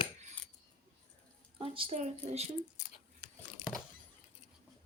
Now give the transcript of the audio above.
Açtı arkadaşım.